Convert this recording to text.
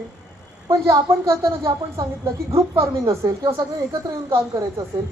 पण जे आपण करताना जे आपण सांगितलं की ग्रुप फार्मिंग असेल किंवा सगळे एकत्र येऊन काम करायचं असेल.